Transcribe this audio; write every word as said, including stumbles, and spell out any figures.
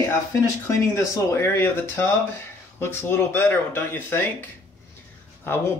I finished cleaning this little area of the tub. Looks a little better, don't you think? I won't